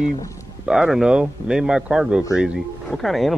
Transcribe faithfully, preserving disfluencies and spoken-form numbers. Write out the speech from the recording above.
I don't know, made my car go crazy. What kind of animal?